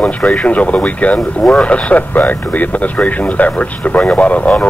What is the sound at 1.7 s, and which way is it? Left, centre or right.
Speech, left.